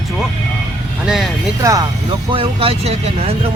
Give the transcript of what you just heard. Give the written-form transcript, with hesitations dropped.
છું. અને મિત્ર, લોકો એવું કહે છે કે નરેન્દ્ર.